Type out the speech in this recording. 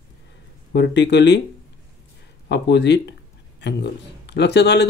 Vertically opposite angles. लक्षात आले?